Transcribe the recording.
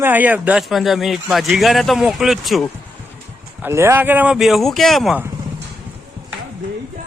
અહીંયા 10-15 મિનિટમાં જીગાને તો મોકલું જ છું. લે આગળ, આમાં બેહું કે આમાં?